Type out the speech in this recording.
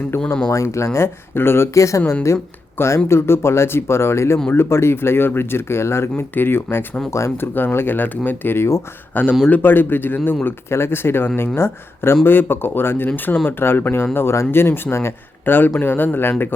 சென்ட்டும் நம்ம வாங்கிக்கலாங்க. இதோட லொக்கேஷன் வந்து கோயம்புத்தூர் டு பொள்ளாச்சி போகிற வழியில் முள்ளுப்பாடி ஃப்ளைஓவர் பிரிட்ஜ் இருக்குது. எல்லாருக்குமே தெரியும், மேக்ஸிமம் கோயம்புத்தூர்காரங்களுக்கு எல்லாத்துக்குமே தெரியும். அந்த முள்ளுப்பாடி பிரிட்ஜிலேருந்து உங்களுக்கு கிழக்கு சைடு வந்தீங்கன்னா ரொம்பவே பக்கம். ஒரு 5 நிமிஷம் நம்ம ட்ராவல் பண்ணி வந்தால், ஒரு 5 நிமிஷம் தாங்க ட்ராவல் பண்ணி வந்தால் அந்த லேண்டுக்கு.